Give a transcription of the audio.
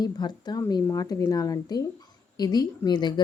మీ భర్త మీ మాట వినాలంటే ఇది మీ దగ్గర.